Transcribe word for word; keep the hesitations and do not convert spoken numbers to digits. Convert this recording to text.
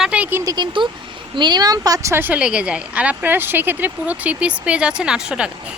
ওড়নাটাই কিনতে কিন্তু মিনিমাম পাঁচ ছয়শো লেগে যায়, আর আপনারা সেক্ষেত্রে পুরো থ্রি পিস পেয়ে যাচ্ছেন আটশো টাকা।